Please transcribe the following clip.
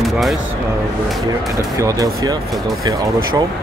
Guys, we're here at the Philadelphia Auto Show.